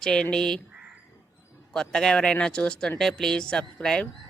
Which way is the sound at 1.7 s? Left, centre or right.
Centre.